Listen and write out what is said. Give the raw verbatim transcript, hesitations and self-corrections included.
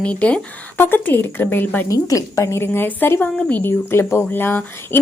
பண்ணிட்டு பக்கத்தில் இருக்கிற பெல் பட்டனையும் கிளிக் பண்ணிடுங்க. சரி வாங்க, வீடியோக்குள்ளே போகலாம்.